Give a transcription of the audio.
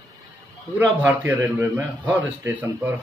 पूरा भारतीय रेलवे में हर स्टेशन पर।